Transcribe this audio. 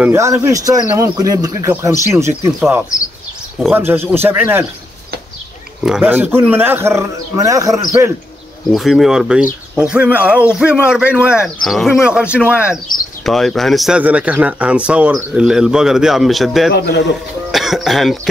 يعني في شتاين ممكن يركب 50 و60 فاضي و75 ألف، بس تكون من آخر الفيلم. وفي 140. وفي 140 وال وفي 150 وال. طيب هنستأذنك، إحنا هنصور البقرة دي يا عم شداد. اتفضل يا دكتور.